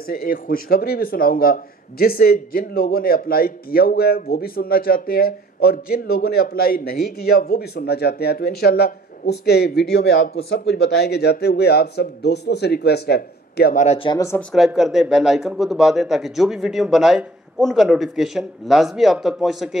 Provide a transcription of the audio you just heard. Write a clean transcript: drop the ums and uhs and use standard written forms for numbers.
से एक खुशखबरी भी सुनाऊंगा, जिसे जिन लोगों ने अप्लाई किया हुआ है वो भी सुनना चाहते हैं और जिन लोगों ने अप्लाई नहीं किया वो भी सुनना चाहते हैं। तो इंशाल्लाह उसके वीडियो में आपको सब कुछ बताएंगे। जाते हुए आप सब दोस्तों से रिक्वेस्ट है कि हमारा चैनल सब्सक्राइब कर दें, बेल आइकन को दबा दें ताकि जो भी वीडियो बनाए उनका नोटिफिकेशन लाजमी आप तक पहुंच सके।